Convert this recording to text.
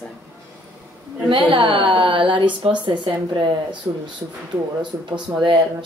Per me la risposta è sempre sul futuro, sul postmoderno.